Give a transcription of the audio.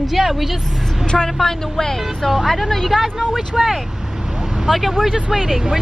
Yeah, we're just trying to find the way. So I don't know, you guys know which way? Okay, we're just waiting.